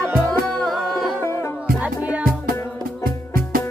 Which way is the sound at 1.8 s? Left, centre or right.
Centre.